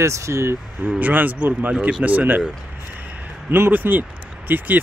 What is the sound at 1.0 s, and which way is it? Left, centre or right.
Speech, right.